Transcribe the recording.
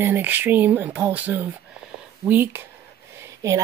An extreme impulsive week, and